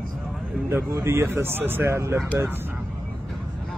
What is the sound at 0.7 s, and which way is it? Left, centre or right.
Speech, right.